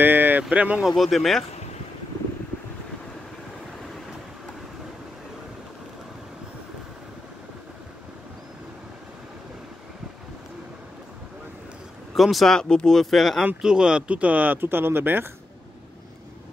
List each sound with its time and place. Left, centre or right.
0.0 s a sound: right
0.5 s speech: centre
0.8 s speech: centre
12.2 s speech: centre
12.5 s speech: centre
13.6 s speech: centre; by 15.2 s right